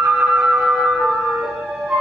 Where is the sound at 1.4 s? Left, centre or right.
Centre.